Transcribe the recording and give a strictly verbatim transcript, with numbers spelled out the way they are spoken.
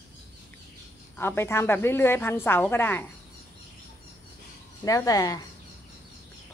เอาไปทำแบบเรื่อยๆพันเสาก็ได้ แล้วแต่